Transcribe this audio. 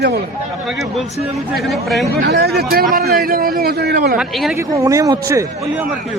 আপনাকে বলছি আমি যে এখানে প্রাইম এই যে তেল মারে না, এটা অনিয়ম হচ্ছে কিনা বলেন। মানে এখানে কি কোনো অনিয়ম হচ্ছে? অনিয়ম আর কি?